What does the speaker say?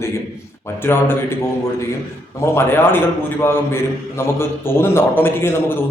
മറ്റൊരാളുടെ വീട്ടിൽ പോകുമ്പോഴത്തേക്കും നമ്മൾ മലയാളികൾ ഭൂരിഭാഗം പേരും നമുക്ക് തോന്നുന്ന, ഓട്ടോമാറ്റിക്കലി നമുക്ക് തോന്നുന്ന.